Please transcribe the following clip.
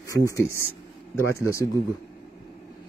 Full face. Tó bá ti lọ sí Google.